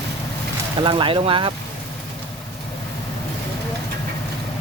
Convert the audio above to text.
กำลังไหลลงมาครับ